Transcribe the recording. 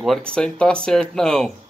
Agora que isso aí não tá certo, não.